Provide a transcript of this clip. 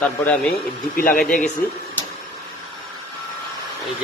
তারপরে আমি ডিপি লাগাই দিয়ে গেছি। এই যে।